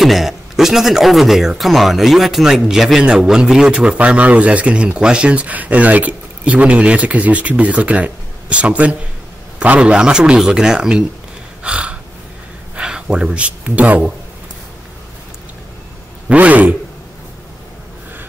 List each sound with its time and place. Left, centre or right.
0.0 s speech: centre
11.6 s gasp: centre
12.7 s speech: centre
16.3 s speech: right